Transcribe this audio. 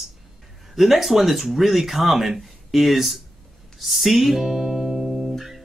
The next one that's really common is C.